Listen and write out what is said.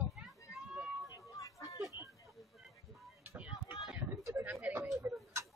Yeah. Stop hitting me.